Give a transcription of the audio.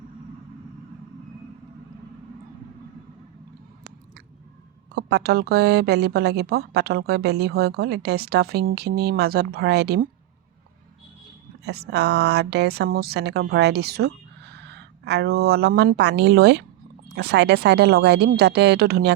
খুব পাতলকৈ বেলিব লাগিব। পাতলকৈ বেলি হৈ গ'ল। এতিয়া ষ্টাফিংখিনি মাজত ভৰাই দিম। 1.5 চামুচ এনেকৈ ভৰাই দিছোঁ আৰু অলপমান পানী লৈ ছাইডে ছাইডে লগাই দিম, যাতে এইটো ধুনীয়া।